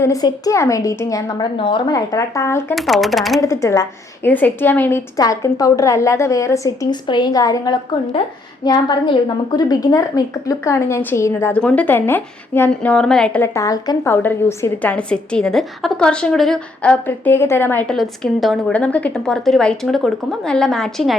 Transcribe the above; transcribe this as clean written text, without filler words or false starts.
ഇതിന് സെറ്റ് ചെയ്യാൻ വേണ്ടിയിട്ട് ഞാൻ നമ്മുടെ നോർമലായിട്ടുള്ള ടാൽക്കൻ പൗഡറാണ് എടുത്തിട്ടുള്ളത്. ഇത് സെറ്റ് ചെയ്യാൻ വേണ്ടിയിട്ട് ടാൽക്കൻ പൗഡർ അല്ലാതെ വേറെ സെറ്റിംഗ് സ്പ്രേയും കാര്യങ്ങളൊക്കെ ഉണ്ട്. ഞാൻ പറഞ്ഞില്ലേ, നമുക്കൊരു ബിഗിനർ മേക്കപ്പ് ലുക്കാണ് ഞാൻ ചെയ്യുന്നത്. അതുകൊണ്ട് തന്നെ ഞാൻ നോർമലായിട്ടുള്ള ടാൽക്കൻ പൗഡർ യൂസ് ചെയ്തിട്ടാണ് സെറ്റ് ചെയ്യുന്നത്. അപ്പോൾ കുറച്ചും കൂടെ ഒരു പ്രത്യേകതരമായിട്ടുള്ള ഒരു സ്കിൻ ടോൺ കൂടെ നമുക്ക് കിട്ടും. പുറത്തൊരു വൈറ്റും കൂടെ കൊടുക്കുമ്പോൾ നല്ല മാച്ചിങ്.